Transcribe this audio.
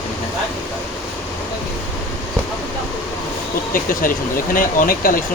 হ্যাঁ, প্রত্যেকটা শাড়ি সুন্দর। এখানে অনেক কালেকশন।